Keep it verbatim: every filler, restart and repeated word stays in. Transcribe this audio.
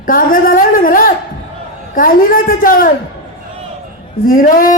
कागद आलाय ना घरात, काय लिहिलंय त्याच्यावर? झिरो.